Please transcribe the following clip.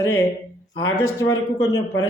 సరే, ఆగస్టు వరకు కొంచెం.